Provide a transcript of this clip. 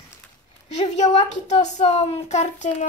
Żywiołaki to są karty.